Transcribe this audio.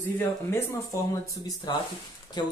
Inclusive a mesma fórmula de substrato que é